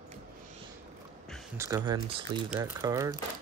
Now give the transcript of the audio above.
Let's go ahead and sleeve that card.